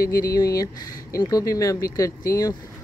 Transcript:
गिरी हुई हैं, इनको भी मैं अभी करती हूँ।